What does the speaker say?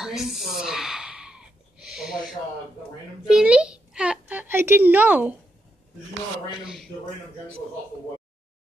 Name for like the random gen? Really? I didn't know. Did you know the random gen goes off of what?